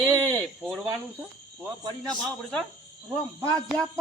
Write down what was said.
એ ફોરવાનું છે. પડી ના ભાવ પડે. રોમ જ્યાં.